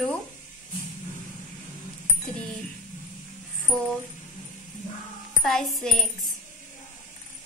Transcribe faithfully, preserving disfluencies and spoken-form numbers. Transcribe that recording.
Two, three, four, five, six.